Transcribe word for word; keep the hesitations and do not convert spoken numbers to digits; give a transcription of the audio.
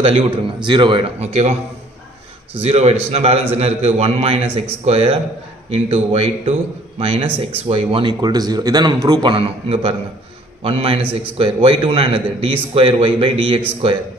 தள்ளி விட்ருங்க ஜீரோ ஆகிடும் ஓகேவா ஸோ ஜீரோ ஆகிடுச்சுன்னா பேலன்ஸ் என்ன இருக்குது one minus x square into y two minus x y one equal to zero இதை நம்ம ப்ரூவ் பண்ணணும் இங்கே பாருங்கள் one minus x square y டூனா என்னது d square y by dx square.